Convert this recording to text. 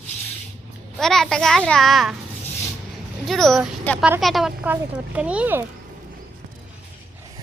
ఒరే అట్ట కాదురా, చూడు, ఇట్ట పరక ఎట్ట పట్టుకోవాలి, ఇట్ట పట్టుకొని.